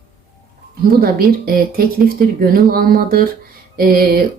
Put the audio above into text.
Bu da bir tekliftir, gönül almadır.